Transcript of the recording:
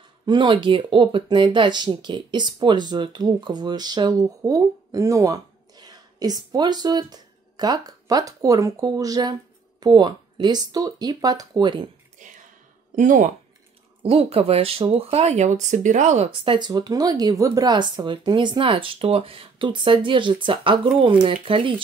Многие опытные дачники используют луковую шелуху, но используют как подкормку уже по листу и под корень. Но луковая шелуха, я вот собирала, кстати, вот многие выбрасывают, не знают, что тут содержится огромное количество.